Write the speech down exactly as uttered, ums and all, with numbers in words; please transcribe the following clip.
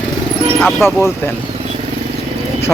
আব্বা বলতেন।